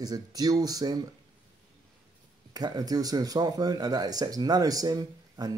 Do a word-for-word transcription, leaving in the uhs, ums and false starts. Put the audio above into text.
Is a dual SIM, a dual SIM smartphone, and that accepts nano SIM and